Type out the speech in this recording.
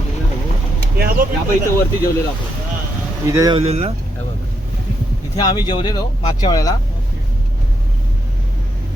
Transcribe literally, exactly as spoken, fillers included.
आपण इथं वरती जेवलेलो आपण. इथे जेवलेलं ना? हे बघ. इथे आम्ही जेवलेलो मागच्या वेळेला.